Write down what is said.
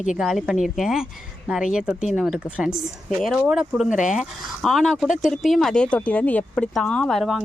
இன்றைக்கி காலி பண்ணியிருக்கேன். நிறைய தொட்டி இன்னும் இருக்குது ஃப்ரெண்ட்ஸ். வேரோட பிடுங்குறேன். ஆனால் கூட திருப்பியும் அதே தொட்டிலேருந்து எப்படி தான் வருவாங்க.